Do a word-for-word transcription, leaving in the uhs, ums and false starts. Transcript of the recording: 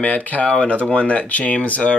Mad Cow, another one that James uh,